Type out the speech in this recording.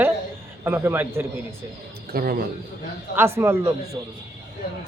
আমাকে মারধর করেছে। কারা মারল? আসমার লোকজন।